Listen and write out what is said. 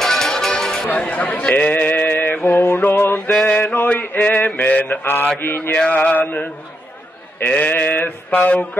Egun on denoi hemen Aginan, ez dauka.